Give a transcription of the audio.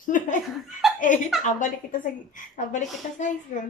9, 8. Balik kita sa high school.